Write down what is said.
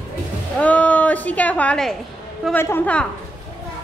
哦，膝盖滑嘞，会不会痛痛？